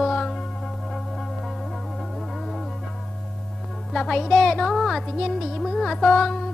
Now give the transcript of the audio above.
ง ละไผเด้นอสิยินดีเมื่อทรง